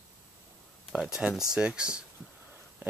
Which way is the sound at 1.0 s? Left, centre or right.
Centre.